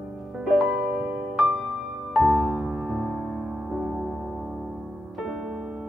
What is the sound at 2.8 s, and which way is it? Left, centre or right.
Music, centre.